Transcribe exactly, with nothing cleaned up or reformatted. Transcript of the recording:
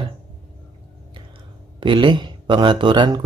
Pilih pengaturan.